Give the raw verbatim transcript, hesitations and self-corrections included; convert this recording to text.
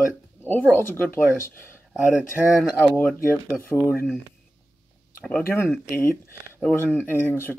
But overall, it's a good place. Out of ten, I would give the food, I'll give it an eight. There wasn't anything